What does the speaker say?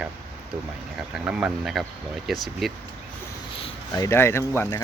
ครับตัวใหม่นะครับถังน้ำมันนะครับ170 ลิตร ไปได้ทั้งวันนะครับ